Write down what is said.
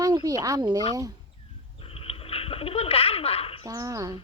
ทางพี้อั้นเด้ อยู่พุ้นก็อั้นบ่ จ้า